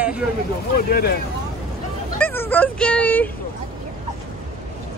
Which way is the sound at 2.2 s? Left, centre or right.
Centre.